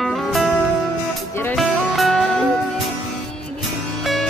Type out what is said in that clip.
Jira.